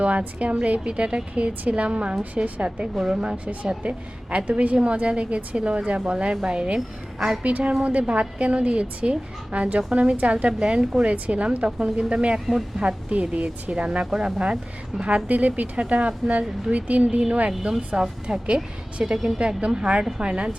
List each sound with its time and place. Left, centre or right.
0.0 s a woman's voice: right
2.6 s a woman's voice: right
7.4 s a woman's voice: right
14.1 s a woman's voice: right
15.0 s a woman's voice: right
17.6 s a woman's voice: right